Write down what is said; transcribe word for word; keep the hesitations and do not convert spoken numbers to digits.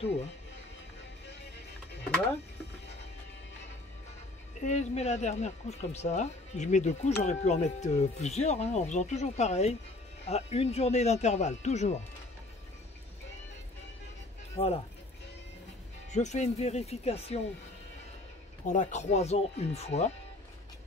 Tout, hein. Voilà. Et je mets la dernière couche comme ça. Je mets deux couches, j'aurais pu en mettre plusieurs, hein, en faisant toujours pareil, à une journée d'intervalle, toujours. Voilà. Je fais une vérification en la croisant une fois.